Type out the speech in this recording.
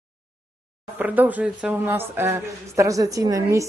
Продовжується у нас стерилізаційна місія.